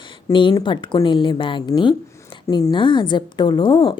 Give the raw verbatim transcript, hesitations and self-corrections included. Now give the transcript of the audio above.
నేను పట్టుకుని వెళ్ళే బ్యాగ్ని నిన్న జెప్టోలో.